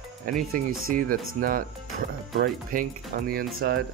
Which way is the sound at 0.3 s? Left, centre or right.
Right.